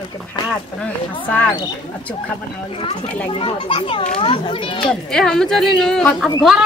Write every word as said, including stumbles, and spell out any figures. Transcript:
के भात आ साग आ चोखा बनावल ठीक लागी। चल। ए हम चली नु। अब घर।